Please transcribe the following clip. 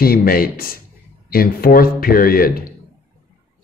Teammates in fourth period.